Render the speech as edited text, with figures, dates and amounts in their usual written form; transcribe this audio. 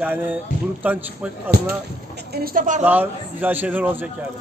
Yani gruptan çıkmak adına Enişte pardon. daha güzel şeyler olacak yani.